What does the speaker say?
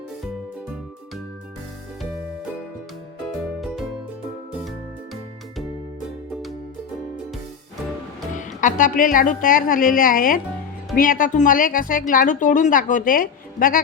आता आपले लाडू तयार झालेले आहेत. मी आता तुम्हाला एक असा एक लाडू तोडून दाखवते. बघा.